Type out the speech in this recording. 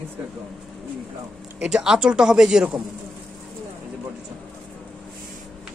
এটা আঁচলটা হবে যেরকম।